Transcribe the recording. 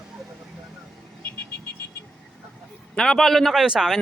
Nakapalo na kayo sa akin.